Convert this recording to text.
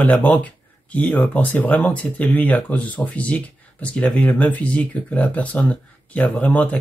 La banque qui pensait vraiment que c'était lui à cause de son physique, parce qu'il avait le même physique que la personne qui a vraiment attaqué.